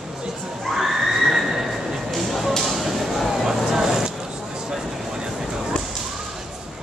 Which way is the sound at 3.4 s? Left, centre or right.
Centre.